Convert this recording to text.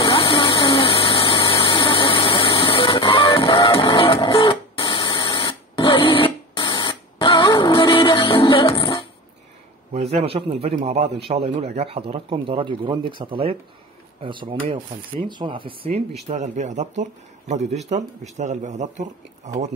وزي ما شفنا الفيديو مع بعض، ان شاء الله ينول إعجاب حضراتكم. ده راديو جرونديك satellite 750، صنع في الصين، بيشتغل ب adapter راديو digital، بيشتغل ب adapter اهوت.